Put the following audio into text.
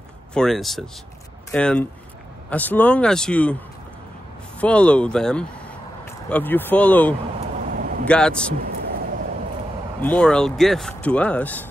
for instance. And as long as you follow them, if you follow God's moral gift to us,